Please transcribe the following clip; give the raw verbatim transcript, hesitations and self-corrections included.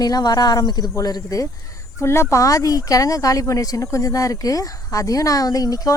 எல்லாம் வர ஆரம்பிக்குது போல் இருக்குது. ஃபுல்லாக பாதி கிழங்க காலி பண்ணிடுச்சு, இன்னும் கொஞ்சம் தான் இருக்குது. அதையும் நான் வந்து இன்றைக்கோ.